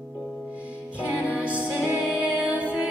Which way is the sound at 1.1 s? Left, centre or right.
Centre.